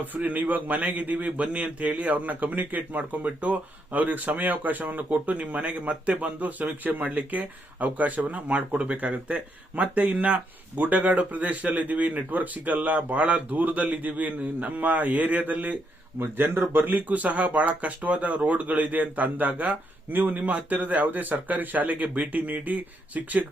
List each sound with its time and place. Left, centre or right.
0.0 s speech: right
16.1 s speech: right